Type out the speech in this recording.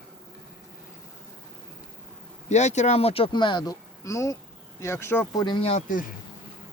5 рамочок меду. Ну, якщо порівняти.